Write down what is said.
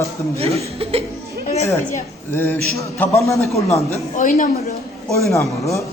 Attım diyor. Evet hocam. Şu tabanla ne kullandın? Oyun hamuru. Oyun hamuru.